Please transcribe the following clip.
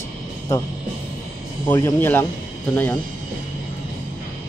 Ito. Volume niya lang. Ito na yan.